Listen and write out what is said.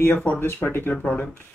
For this particular problem.